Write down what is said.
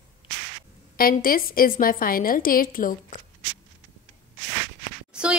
And this is my final date look. So